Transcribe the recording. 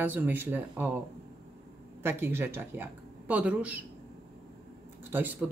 Razu myślę o takich rzeczach jak podróż, ktoś z